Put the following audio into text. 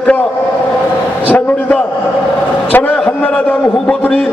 새누리당, 전에 한나라당 후보들이.